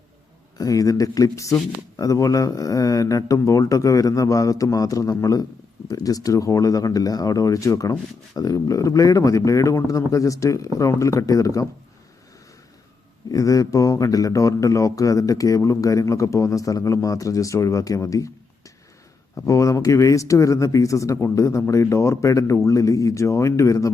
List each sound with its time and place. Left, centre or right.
0.6 s speech: left
13.3 s speech: left
19.4 s speech: left